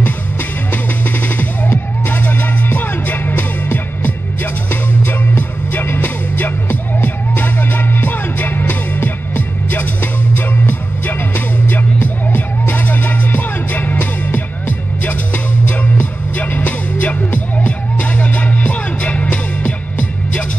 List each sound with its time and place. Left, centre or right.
1.0 s music: left
16.3 s music: left
19.2 s music: left